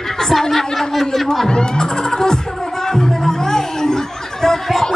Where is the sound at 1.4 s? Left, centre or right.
Left.